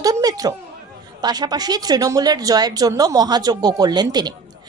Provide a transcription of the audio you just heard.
মদন মিত্র। পাশাপাশি তৃণমূলের জয়ের জন্য মহাযজ্ঞ করলেন তিনি।